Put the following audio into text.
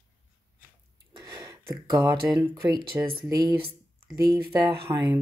The garden creatures leave their home.